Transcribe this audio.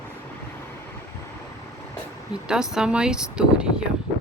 І та сама історія.